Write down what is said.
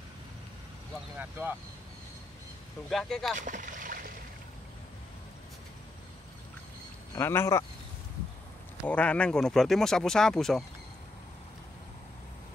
Buang sing adoh. Tunggahke kah? Enak neh ora? Ora eneng kono, berarti mau sapu-sapu so.